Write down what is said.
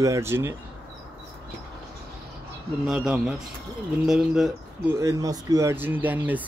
Güvercini bunlardan var. Bunların da bu elmas güvercini denmesi.